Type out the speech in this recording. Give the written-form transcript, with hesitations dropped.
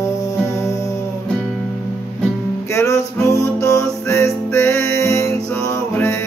Que los frutos estén sobre